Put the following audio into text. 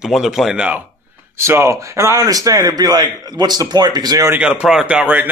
The one they're playing now. So, and I understand it'd be like, what's the point? Because they already got a product out right